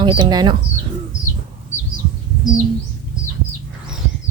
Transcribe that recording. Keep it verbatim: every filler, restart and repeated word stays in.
เฮ็ดจังไดเนาะ อืม